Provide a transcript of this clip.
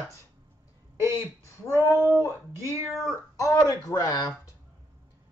A Pro Gear autographed.